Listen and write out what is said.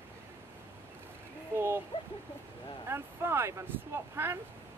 4, and 5. And swap hand.